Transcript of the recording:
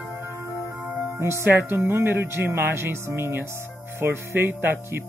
Um certo número de imagens minhas for feita aqui.